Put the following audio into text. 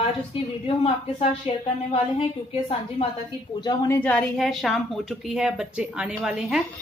आज उसकी वीडियो हम आपके साथ शेयर करने वाले हैं क्योंकि सांझी माता की पूजा होने जा रही है। शाम हो चुकी है, बच्चे आने वाले हैं।